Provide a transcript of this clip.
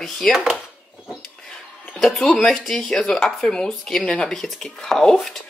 Ich hier. Dazu möchte ich also Apfelmus geben, den habe ich jetzt gekauft.